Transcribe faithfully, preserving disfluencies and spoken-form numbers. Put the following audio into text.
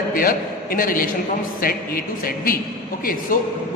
Pair in a relation from set A to set B. Okay, so.